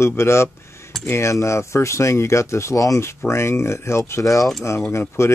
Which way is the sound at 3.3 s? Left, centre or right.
Left.